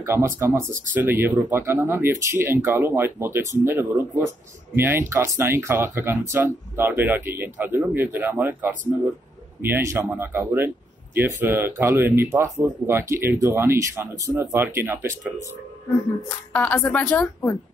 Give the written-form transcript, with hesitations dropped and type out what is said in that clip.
Կամաց-կամաց սկսել է եվրոպականանալ եւ չի ընկալում այդ մոտեցումները, որոնք որ միայն կացնային քաղաքականության տարբերակ է ենթադրում, եւ դրա համար էլ կարծում եմ, որ միայն ժամանակավոր են եւ գալու է մի պահ, որ ուղղակի Էրդողանի իշխանությունը վայրկենապես փլուզվի։ Ազերբայջան։